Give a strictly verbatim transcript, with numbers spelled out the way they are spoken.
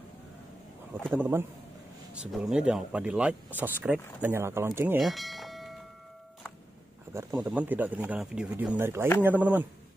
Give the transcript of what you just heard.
Oke teman-teman, sebelumnya jangan lupa di like, subscribe, dan nyalakan loncengnya ya, agar teman-teman tidak ketinggalan video-video menarik lainnya teman-teman.